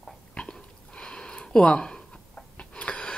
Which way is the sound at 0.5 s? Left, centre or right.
Left.